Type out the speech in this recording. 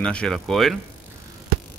של ה coil.